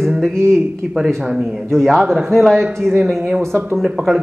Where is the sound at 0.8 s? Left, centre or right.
Centre.